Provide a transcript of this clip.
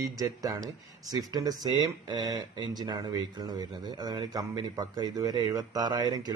Jet ആണ്. സ്വിഫ്റ്റിന്റെ same എഞ്ചിനാണ് വെഹിക്കിളിന് വരുന്നത്. അതേമാതിരി കമ്പനി പക്ക ഇതുവരെ 76,000.